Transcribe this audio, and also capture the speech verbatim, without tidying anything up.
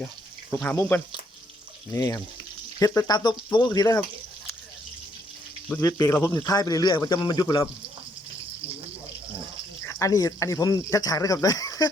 ผมหามุมกัน นี่ครับเฮ็ดไปตามตัวปกติเลยครับ มันจะเปียกเราผมจะท้ายไปเรื่อยๆมันจะมันหยุดไปแล้วครับ อันนี้อันนี้ผมจัดฉากนะครับ.